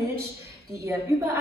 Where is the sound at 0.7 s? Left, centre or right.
Centre.